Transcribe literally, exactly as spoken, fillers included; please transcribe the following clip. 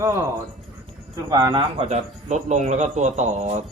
ก็ จนกว่าน้ำก็จะลดลงแล้วก็ตัวต่อ